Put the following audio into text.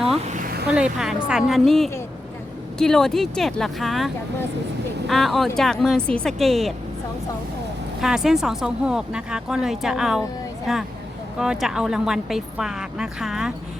นาะก็เลยผ่านสันฮันนี่ กิโลที่7เหรอคะ จากเมืองศรีสะเกษ ออกจากเมืองศรีสะเกษ 226 ค่ะเส้น 226 นะคะ ก็เลยจะเอาค่ะ ก็จะเอารางวัลไปฝากนะคะ